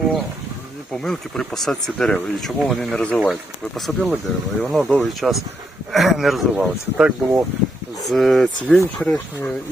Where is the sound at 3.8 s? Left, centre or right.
Centre.